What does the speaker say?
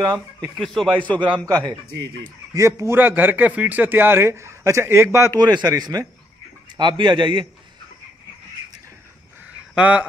ग्राम, 2100-2200 ग्राम का है। जी जी। ये पूरा घर के फीड से तैयार है। अच्छा एक बात और है सर, इसमें आप भी आ जाइए।